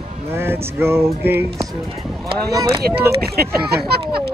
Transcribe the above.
Let's go, Geisha. Mga ngamoy itlog.